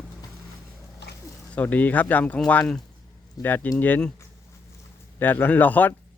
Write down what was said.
สวัสดีครับยามกลางวัน แดดเย็นๆ แดดร้อนๆ